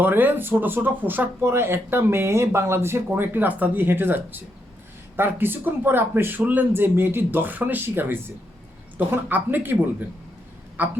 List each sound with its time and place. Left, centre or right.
0.0 s speech: right
10.8 s speech: right